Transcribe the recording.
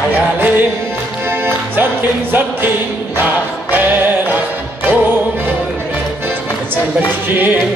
חיילים זורקים זורקים לך פרח.